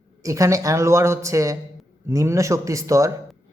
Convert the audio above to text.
এখানে N lower হচ্ছে নিম্ন শক্তি স্তর।